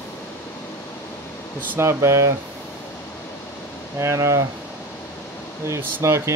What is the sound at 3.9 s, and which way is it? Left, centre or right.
Speech, right.